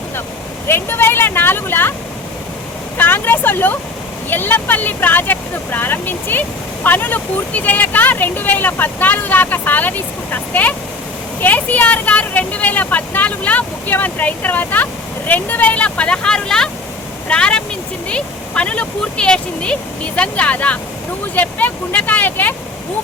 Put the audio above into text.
2004లో కాంగ్రెస్ వాళ్ళు ఎల్లంపల్లి ప్రాజెక్టును ప్రారంభించి పనులు పూర్తి చేయక 2014 దాకా సాగదీసుకుంటొస్తే, కేసీఆర్ గారు 2014లో ముఖ్యమంత్రి అయిన తర్వాత 2016లో ప్రారంభించింది, పనులు పూర్తి చేసింది. నిజం కాదా? నువ్వు చెప్పే గుండెకాయకే.